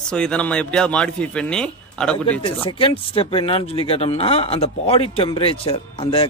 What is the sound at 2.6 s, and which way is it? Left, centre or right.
Speech, centre.